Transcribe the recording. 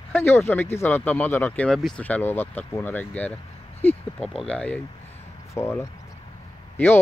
Hát gyorsan még kiszaladtam madarakért, mert biztos elolvadtak volna reggelre. Papagájai fa alatt. Jó.